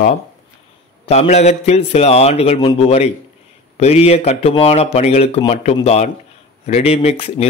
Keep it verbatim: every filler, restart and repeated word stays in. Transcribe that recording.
தமிழகத்தில் சில ஆண்டுகள் முன்பு வரை பெரிய கட்டுமான பணிகளுக்கு மட்டும்தான் ரெடிமிக்ஸ்.